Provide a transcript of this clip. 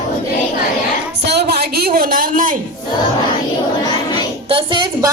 सहभागी होणार नाही. तसेच.